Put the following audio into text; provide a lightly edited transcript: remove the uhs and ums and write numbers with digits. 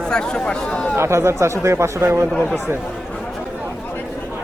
400 500। 8,400 থেকে 500 টাকা পর্যন্ত বলতেছে।